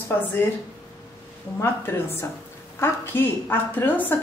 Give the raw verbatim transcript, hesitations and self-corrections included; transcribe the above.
Fazer uma trança. Aqui, a trança